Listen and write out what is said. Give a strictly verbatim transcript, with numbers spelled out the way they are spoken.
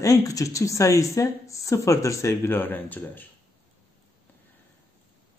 En küçük çift sayı ise sıfırdır sevgili öğrenciler.